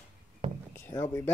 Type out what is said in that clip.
Okay, I'll be back.